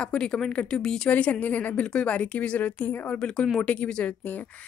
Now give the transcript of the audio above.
आपको रिकमेंड करती हूँ बीच वाली छन्नी लेना, बिल्कुल बारीक की भी ज़रूरत नहीं है और बिल्कुल मोटे की भी ज़रूरत नहीं है।